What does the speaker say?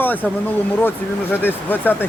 В минулому році він вже десь в 20-х.